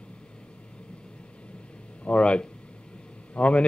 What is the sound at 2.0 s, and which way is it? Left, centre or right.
A man's voice, left.